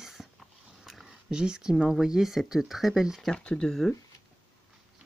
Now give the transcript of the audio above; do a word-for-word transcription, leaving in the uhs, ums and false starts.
Gis qui m'a envoyé cette très belle carte de vœux.